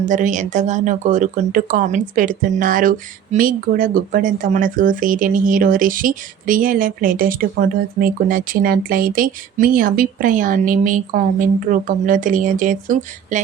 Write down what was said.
అందరూ ఎంతగానో కోరుకుంటూ కామెంట్స్ పెడుతున్నారు. మీకు కూడా Guppedantha Manasu serial hero Rishi real life latest photos మీకు నచ్చినట్లయితే మీ అభిప్రాయాన్ని మీ కామెంట్ రూపంలో తెలియజేస్తూ.